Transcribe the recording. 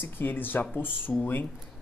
Que eles já possuem.